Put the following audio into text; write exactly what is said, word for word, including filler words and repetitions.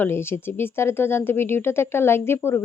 চলে এসেছি। বিস্তারিত জানতে ভিডিওটাতে একটা লাইক দিয়ে পুরো।